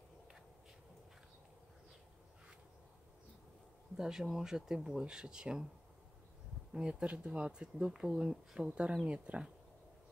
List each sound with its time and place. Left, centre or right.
3.9 s speech: centre
6.7 s speech: centre